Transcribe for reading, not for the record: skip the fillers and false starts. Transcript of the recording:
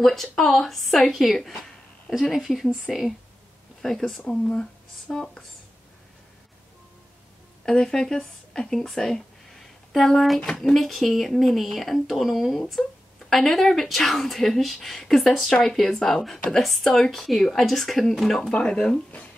Which are so cute. I don't know if you can see. Focus on the socks. Are they focused? I think so. They're like Mickey, Minnie and Donald. I know they're a bit childish because they're stripy as well, but they're so cute. I just couldn't not buy them.